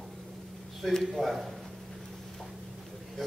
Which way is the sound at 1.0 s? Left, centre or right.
Centre.